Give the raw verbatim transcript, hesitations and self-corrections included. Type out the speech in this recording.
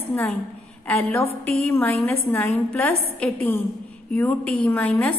nine, L of t minus nine plus eighteen, U t minus.